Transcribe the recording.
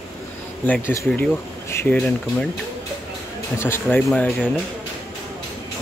Like this video, share and comment, and subscribe my channel.